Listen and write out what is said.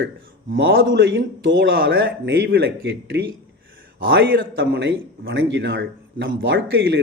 மாதுளையின் தோளால நெய்விளக்கேற்றி ஆயிரத்தம்மனை வணங்கினாள். நம் வாழ்க்கையில்.